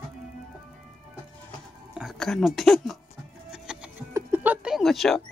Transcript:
Acá no tengo. No tengo yo.